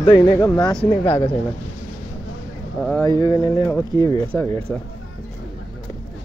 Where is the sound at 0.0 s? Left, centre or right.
Centre.